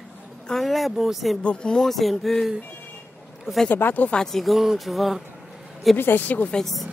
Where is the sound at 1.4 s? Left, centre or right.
Centre.